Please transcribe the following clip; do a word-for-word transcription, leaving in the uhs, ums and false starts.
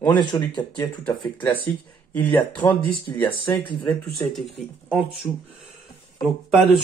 On est sur du quatre tiers tout à fait classique. Il y a trente disques, il y a cinq livrets, tout ça est écrit en dessous. Donc pas de